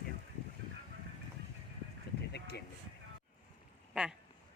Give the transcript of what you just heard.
จะถือตะเกียง ไป